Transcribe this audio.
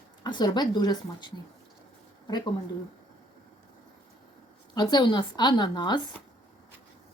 А сорбет дуже смачний. Рекомендую. А це у нас ананас.